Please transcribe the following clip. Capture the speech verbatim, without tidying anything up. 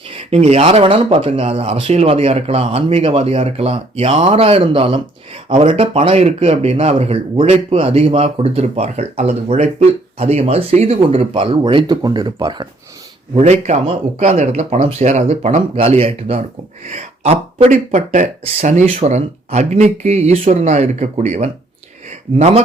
நீங்கள் யாரை வேணாலும் பார்த்துங்க, அது அரசியல்வாதியாக இருக்கலாம், ஆன்மீகவாதியாக இருக்கலாம், யாராக இருந்தாலும் அவர்கிட்ட பணம் இருக்குது அப்படின்னா அவர்கள் உழைப்பு அதிகமாக கொடுத்திருப்பார்கள் அல்லது உழைப்பு அதிகமாக செய்து கொண்டிருப்பார்கள், உழைத்து கொண்டிருப்பார்கள். உழைக்காமல் உட்கார்ந்த இடத்துல பணம் சேராது, பணம் காலியாயிட்டு தான் இருக்கும். அப்படிப்பட்ட சனீஸ்வரன், அக்னிக்கு ஈஸ்வரனாக இருக்கக்கூடியவன், நமக்கு.